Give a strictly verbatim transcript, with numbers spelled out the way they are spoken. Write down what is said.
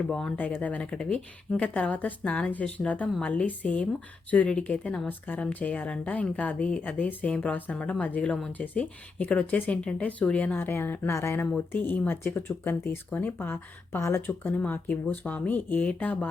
బాగుంటాయి కదా వెనకటివి. ఇంకా తర్వాత స్నానం చేసిన తర్వాత మళ్ళీ సేమ్ సూర్యుడికి అయితే నమస్కారం చేయాలంట. ఇంకా అది అదే సేమ్ ప్రాసెస్ అనమాట. మజ్జిగలో ముంచేసి ఇక్కడ వచ్చేసి ఏంటంటే సూర్యనారాయణ నారాయణమూర్తి ఈ మజ్జిగ చుక్కని తీసుకొని పా పాల చుక్కని మాకు ఇవ్వు స్వామి, ఏటా.